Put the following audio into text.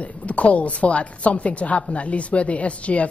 The calls for something to happen, at least where the SGF